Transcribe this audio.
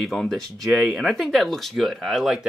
On this Jey, and I think that looks good. I like that.